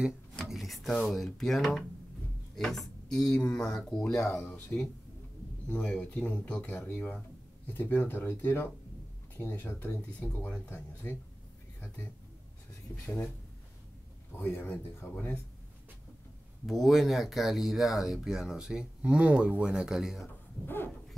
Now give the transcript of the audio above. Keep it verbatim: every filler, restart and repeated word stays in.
El estado del piano es inmaculado, ¿sí? Nuevo, tiene un toque arriba. Este piano, te reitero, tiene ya treinta y cinco, cuarenta años, ¿sí? Fíjate esas inscripciones, obviamente en japonés. Buena calidad de piano, ¿sí? Muy buena calidad.